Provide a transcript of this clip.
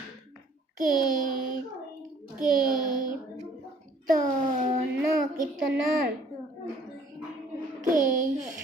Ketan.